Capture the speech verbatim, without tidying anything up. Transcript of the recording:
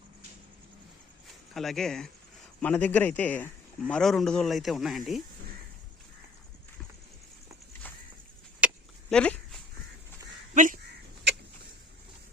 అలాగే మన దగ్గర అయితే మరో రెండు దూడలు అయితే ఉన్నాయండి. లేరి వెళ్ళి.